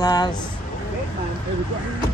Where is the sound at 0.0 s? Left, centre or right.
Centre.